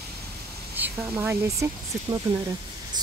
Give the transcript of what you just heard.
Şifa Mahallesi Sıtma Pınarı.